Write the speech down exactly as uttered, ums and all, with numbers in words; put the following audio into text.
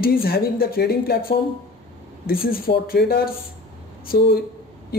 It is having the trading platform. This is for traders. So